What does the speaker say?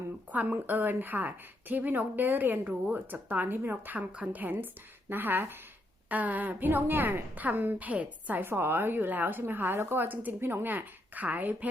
ความบังเอิญค่ะ ที่พี่นกได้เรียนรู้จากตอนที่พี่นกทำคอนเทนต์นะคะ พี่นกเนี่ยทำเพจสายฝออยู่แล้วใช่ไหมคะ แล้วก็จริงๆ พี่นกเนี่ยขายเพ